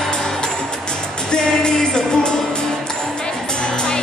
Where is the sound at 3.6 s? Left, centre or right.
Left.